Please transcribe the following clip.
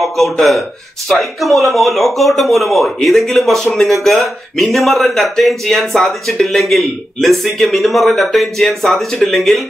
Lockout. Strike മൂലമോ lockout മൂലമോ ഏതെങ്കിലും വർഷം നിങ്ങൾക്ക് minimum rent attain ചെയ്യാൻ സാധിച്ചിട്ടില്ലെങ്കിൽ, ലെസ്സിക്ക് minimum rent attain ചെയ്യാൻ സാധിച്ചിട്ടില്ലെങ്കിൽ.